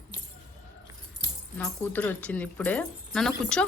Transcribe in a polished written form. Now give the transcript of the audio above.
నా కూతురు వచ్చింది ఇప్పుడే. నన్ను కూర్చో.